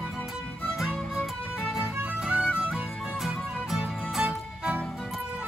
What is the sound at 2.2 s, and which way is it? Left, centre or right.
Music, centre.